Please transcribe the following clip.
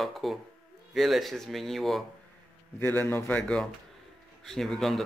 Roku. Wiele się zmieniło, wiele nowego. Już nie wygląda.